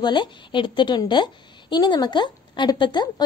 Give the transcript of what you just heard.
ഇതുപോലെ എടുത്തിട്ടുണ്ട്. ഇനി നമുക്ക് അടുപ്പത്ത്